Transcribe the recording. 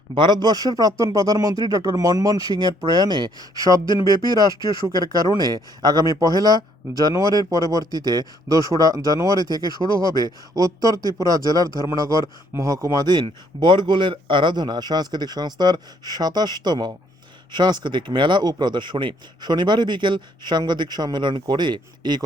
ভারতবর্ষের প্রাক্তন প্রধানমন্ত্রী ডক্টর মনমোহন সিংয়ের প্রয়াণে 7 দিনব্যাপী রাষ্ট্রীয় শোকের কারণে আগামী 1 জানুয়ারির পরবর্তীতে 2 জানুয়ারি থেকে শুরু হবে উত্তর ত্রিপুরা জেলার ধর্মনগর মহকুমাধীন বরগোলের আরাধনা সাংস্কৃতিক সংস্থার 27তম সাংস্কৃতিক মেলা ও প্রদর্শনী। শনিবার বিকেল সাংবাদিক সম্মেলন করে এই।